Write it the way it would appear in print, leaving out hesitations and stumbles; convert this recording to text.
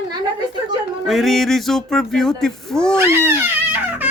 Uy, Riri, super beautiful.